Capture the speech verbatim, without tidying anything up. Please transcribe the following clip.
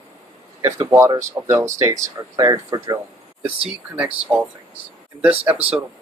If the waters of those states are cleared for drilling. The sea connects all things. In this episode of